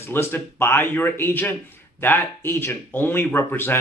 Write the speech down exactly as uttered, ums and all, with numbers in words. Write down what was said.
Listed by your agent, that agent only represents